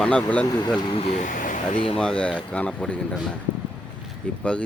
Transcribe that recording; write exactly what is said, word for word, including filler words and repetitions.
வன விலங்குகள் இங்கே அதிகமாக காணப்படுகின்றன. இப்பகுதி.